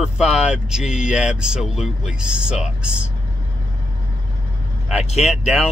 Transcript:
5G absolutely sucks. I can't download.